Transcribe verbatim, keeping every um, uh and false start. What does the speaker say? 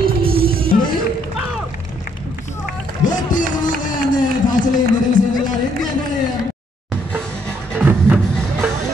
வெற்றிகரமாக அந்த பாய்ச்சலை நிறைவு செய்துள்ளார். எங்கே?